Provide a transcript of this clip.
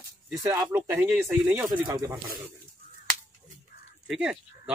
जिससे आप लोग कहेंगे ये सही नहीं है, उसे निकाल के बाहर खड़ा कर देंगे, ठीक है।